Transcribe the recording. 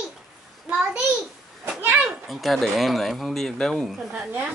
Bỏ đi. Nhanh. Anh ca đẩy em là em không đi được đâu. Cẩn thận nhé.